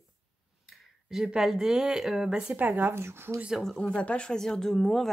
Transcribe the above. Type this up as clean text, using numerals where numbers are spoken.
J'ai pas le dé, bah c'est pas grave, du coup, on va pas choisir de mots, on va